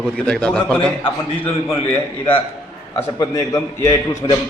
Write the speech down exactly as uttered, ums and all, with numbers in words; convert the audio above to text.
भगवद्गीता एकदा दाखवाल का? पूर्णपणे आपण डिजिटल बनवली आहे. हिला अशा पद्धतीने एकदम ए आय टूल्समध्ये आपण.